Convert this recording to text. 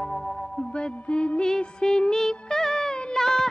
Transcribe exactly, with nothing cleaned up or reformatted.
बदली से निकला।